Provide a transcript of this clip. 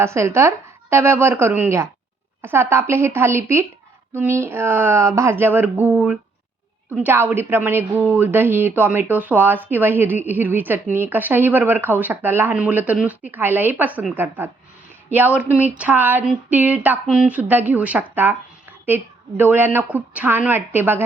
असेल तर तव्यावर करून घ्या. असं आता आपलं हे थालीपीठ तुम्ही भाजल्यावर गूळ, तुमच्या आवडीप्रमाणे गूळ, दही, टोमॅटो सॉस किंवा हिरवी चटणी कशाही बरोबर खाऊ शकता. लहान मुलं तर नुसती खायलाही पसंत करतात. यावर तुम्ही छान तीळ टाकूनसुद्धा घेऊ शकता. ते डोळ्यांना खूप छान वाटते बघायला.